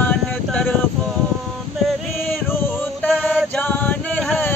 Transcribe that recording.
तरफों मेरी रूह ते जान है।